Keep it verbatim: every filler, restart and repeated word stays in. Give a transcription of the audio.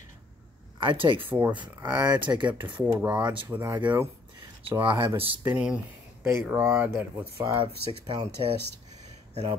I take four, I take up to four rods when I go. So I have a spinning bait rod that with five, six pound test that I'll